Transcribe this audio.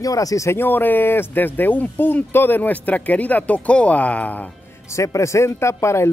Señoras y señores, desde un punto de nuestra querida Tocoa, se presenta para el